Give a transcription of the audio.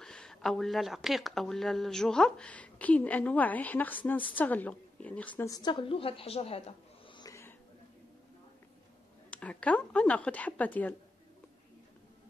أو لا العقيق أو لا الجوهر، كاين أنواع. حنا خصنا نستغلوا، يعني خصنا نستغلوا هذا الحجر هذا. هكا غناخذ حبه ديال.